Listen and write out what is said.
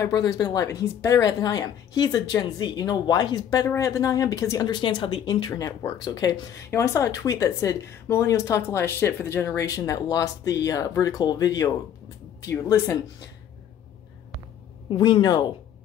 My brother's been alive, and he's better at it than I am. He's a Gen Z. You know why he's better at it than I am? Because he understands how the internet works, okay? You know, I saw a tweet that said, millennials talk a lot of shit for the generation that lost the vertical video feud. Listen, we know.